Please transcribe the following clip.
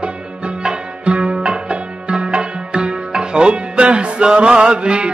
حبه سرابي.